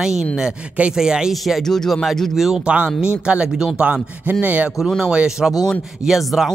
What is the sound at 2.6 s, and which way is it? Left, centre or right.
Speech, right.